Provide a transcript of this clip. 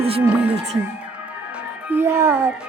Şimdi bayıltayım. Ya.